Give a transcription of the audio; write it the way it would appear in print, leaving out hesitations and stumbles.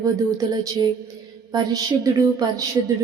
దూతలచే పరిశుద్ధుడు, పరిశుద్ధుడు.